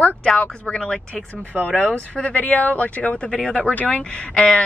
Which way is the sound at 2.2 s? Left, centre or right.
Left.